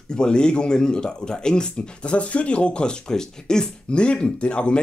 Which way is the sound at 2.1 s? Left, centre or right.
Left.